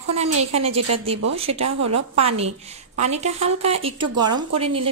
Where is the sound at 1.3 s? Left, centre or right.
Centre.